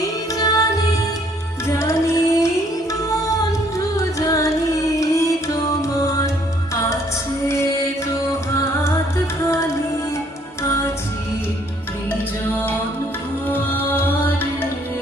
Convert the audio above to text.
জানি জানি বন্ধু জানি তোমার আছে তো হাত খালি আজি বিজন ঘরে।